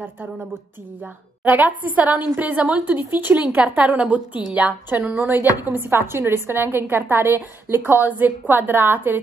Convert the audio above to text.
Incartare una bottiglia. Ragazzi, sarà un'impresa molto difficile incartare una bottiglia. Cioè, non ho idea di come si faccia, io non riesco neanche a incartare le cose quadrate.